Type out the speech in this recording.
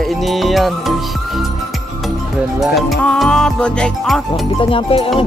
Inian. Keren banget. Wah, kita nyampe emang.